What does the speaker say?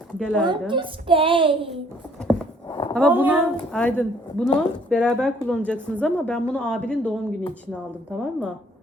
Gel Aydın. Skate. Ama bunu Aydın, bunu beraber kullanacaksınız ama ben bunu abinin doğum günü için aldım, tamam mı?